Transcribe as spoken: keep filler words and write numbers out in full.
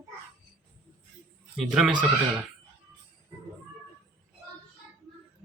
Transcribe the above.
ఇద్దరం వేస్తే ఒకటే కదా.